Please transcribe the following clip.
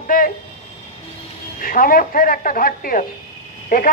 সামর্থ্যের একটা ঘাটতি আছে।